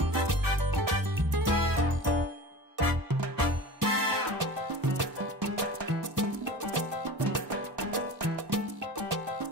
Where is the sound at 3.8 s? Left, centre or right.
Right.